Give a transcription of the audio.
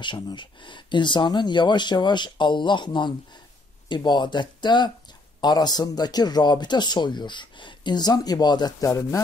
Yaşanır. İnsanın yavaş-yavaş Allahla ibadətdə arasındakı rabitə soyuyur. İnsan ibadətlərindən.